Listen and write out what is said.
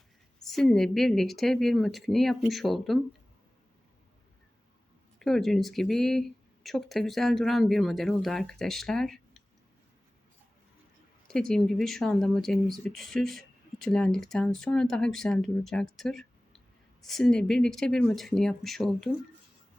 Sizinle birlikte bir motifini yapmış oldum. Gördüğünüz gibi çok da güzel duran bir model oldu arkadaşlar. Dediğim gibi şu anda modelimiz ütüsüz. Ütülendikten sonra daha güzel duracaktır. Sizinle birlikte bir motifini yapmış oldum.